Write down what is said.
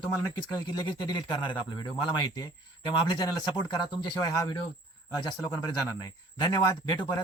तुम्हाला नक्कीच कळेल की लगेच ते डिलीट करणार आहेत आपला व्हिडिओ, मला माहिती आहे. त्यामुळे आपल्या चॅनलला सपोर्ट करा, तुमच्याशिवाय हा व्हिडिओ जास्त लोकांपर्यंत जाणार नाही. धन्यवाद, भेटू परत.